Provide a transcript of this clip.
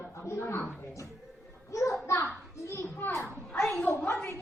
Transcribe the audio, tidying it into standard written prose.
이거 나 이게 형아야. 아니 이거 엄마한테.